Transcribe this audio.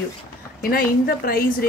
ஏன்னா இந்த ப்ரைஸ்.